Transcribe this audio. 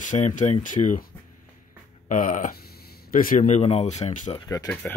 Same thing to basically removing all the same stuff. Got to take the